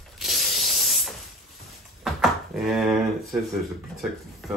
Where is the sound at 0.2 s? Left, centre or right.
Centre.